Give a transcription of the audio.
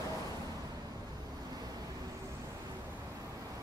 (no speech)